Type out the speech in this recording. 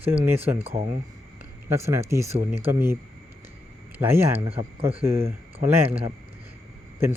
ซึ่งในส่วนของ ลักษณะตีศูนย์นี่ก็มี หลายอย่างนะครับ ก็คือข้อแรกนะครับ เป็น